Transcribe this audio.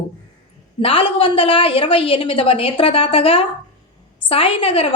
428వ నేత్రదాతగా Sainagar.